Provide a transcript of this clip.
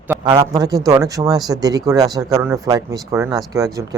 আর আপনারা কিন্তু অনেক সময় আছে দেরি করে আসার কারণে ফ্লাইট মিস করেন। আজকেও একজনকে।